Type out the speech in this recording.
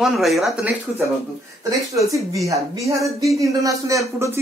ମନେ ରହିଗଲା। ତ ନେକ୍ସଟ କୁ ଚାଲନ୍ତୁ। ତ ନେକ୍ସଟ ଅଛି ବିହାର। ବିହାରରେ ଦିଟି ଇଣ୍ଟରନ୍ୟାସନାଲ ଏୟାରପୋର୍ଟ ଅଛି।